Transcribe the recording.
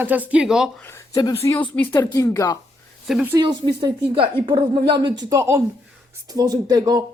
Czeskiego, żeby przyniósł Mr. Kinga. Żeby przyniósł Mr. Kinga i porozmawiamy, czy to on stworzył tego.